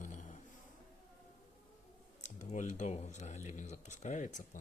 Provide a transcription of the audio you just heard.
Доволі довго взагалі він запускається.